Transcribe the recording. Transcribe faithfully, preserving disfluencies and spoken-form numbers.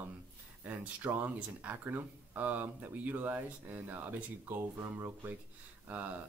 Um, and STRONG is an acronym um, that we utilize, and uh, I'll basically go over them real quick. Uh,